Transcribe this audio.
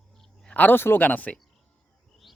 আরও স্লোগান আছে।